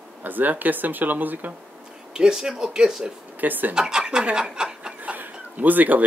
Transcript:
אז זה הקסם של המוזיקה? קסם או כסף? קסם. מוזיקה.